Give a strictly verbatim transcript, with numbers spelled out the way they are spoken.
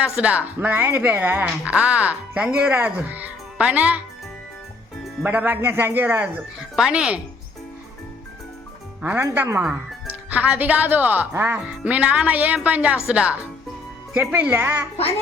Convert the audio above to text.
చేస్తాడా? మా నాయన పేరా? ఆ. సంజీవరాజు. పని? బడభాగ్య సంజీవరాజు. పని? అనంతమ్మ. అది కాదు. ఆ, మీ నాన్న ఏం పని చేస్తాడా? చెప్పిందా?